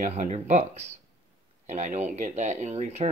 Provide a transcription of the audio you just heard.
$100, and I don't get that in return.